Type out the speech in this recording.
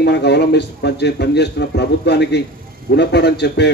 మనకు అవలంబిస్తూ పనిచేస్తున్న ప్రభుత్వానికి గుణపాఠం చెప్పే.